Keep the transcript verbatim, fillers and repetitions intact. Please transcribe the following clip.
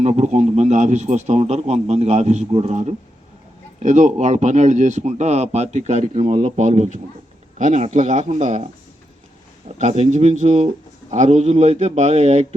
ఉన్నప్పుడు కొంతమంది ఆఫీస్కి వస్తూ ఉంటారు, కొంతమందికి ఆఫీస్కి కూడా రారు. ఏదో వాళ్ళ పని వాళ్ళు చేసుకుంటా పార్టీ కార్యక్రమాల్లో పాలు పంచుకుంటారు. కానీ అట్లా కాకుండా కాస్త ఇంచుమించు ఆ రోజుల్లో అయితే బాగా యాక్టివ్.